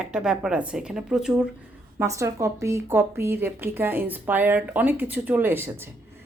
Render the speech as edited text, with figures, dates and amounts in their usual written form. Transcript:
একটা ব্যাপার আছে, এখানে প্রচুর master copy, copy, replica, inspired অনেক কিছু চলে এসেছে।